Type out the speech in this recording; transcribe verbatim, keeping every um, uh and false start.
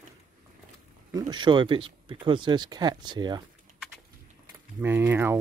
I'm not sure if it's because there's cats here. Meow.